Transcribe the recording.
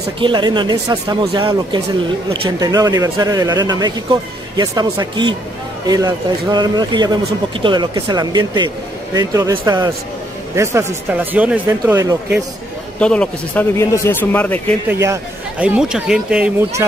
Aquí en la Arena Neza estamos ya a lo que es el 89 aniversario de la Arena México. Ya estamos aquí en la tradicional Arena México, ya vemos un poquito de lo que es el ambiente dentro de estas instalaciones, dentro de lo que es todo lo que se está viviendo. Si es un mar de gente, ya hay mucha gente, hay mucha.